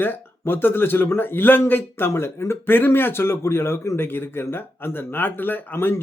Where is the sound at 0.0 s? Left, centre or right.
Left.